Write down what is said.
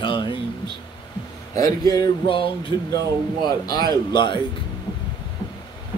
Times. Had to get it wrong to know what I like.